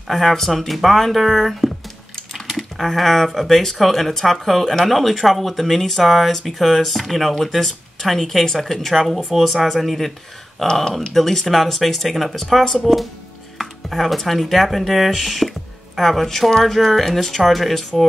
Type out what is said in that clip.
I have some debonder. I have a base coat and a top coat, and I normally travel with the mini size because, you know, with this tiny case, I couldn't travel with full size. I needed the least amount of space taken up as possible. I have a tiny dapping dish. I have a charger, and this charger is for